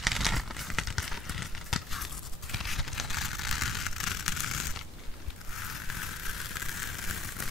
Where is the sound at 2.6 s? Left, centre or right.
Left.